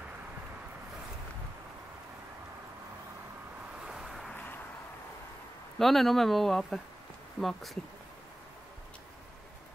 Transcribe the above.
Lass ihn nur mal runter, Maxli.